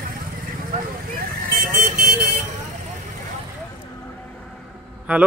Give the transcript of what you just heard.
Hello.